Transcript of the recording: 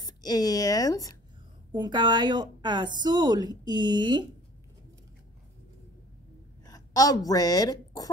And un caballo azul y a red.